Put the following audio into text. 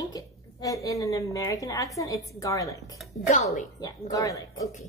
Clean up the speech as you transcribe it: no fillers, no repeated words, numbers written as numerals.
In an American accent, it's garlic. Garlic. Yeah, garlic. Oh, okay.